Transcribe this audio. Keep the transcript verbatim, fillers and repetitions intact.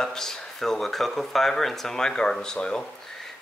Cups filled with cocoa fiber and some of my garden soil.